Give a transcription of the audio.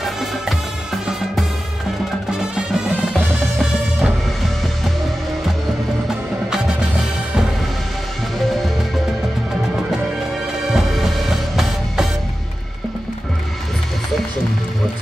If perfection were